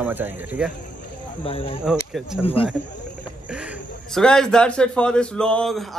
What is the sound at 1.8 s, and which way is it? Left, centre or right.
Speech, centre.